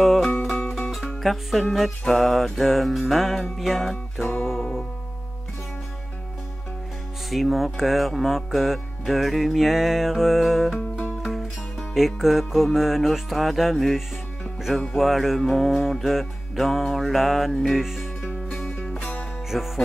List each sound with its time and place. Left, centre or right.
0.0 s music: centre
1.2 s speech: centre
7.2 s speech: centre
11.9 s speech: centre
17.7 s music: centre
18.7 s music: left
19.5 s music: centre